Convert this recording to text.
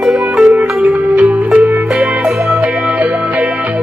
(no speech)